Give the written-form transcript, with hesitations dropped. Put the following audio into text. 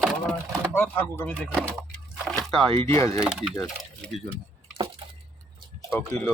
ও থাকুক, আমি দেখে নেবো। একটা আইডিয়া চাইছি জাস্ট, কিছু না। 6 কিলো।